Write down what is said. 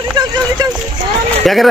क्या कर रहा?